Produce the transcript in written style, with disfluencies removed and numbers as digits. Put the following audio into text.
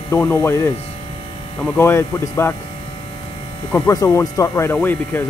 Don't know what it is. I'm going to go ahead and put this back. The compressor won't start right away because